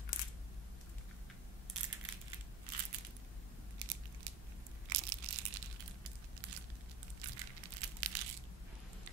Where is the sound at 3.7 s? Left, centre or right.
Right.